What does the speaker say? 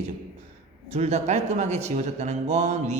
둘 다 깔끔하게 지워졌다는 건.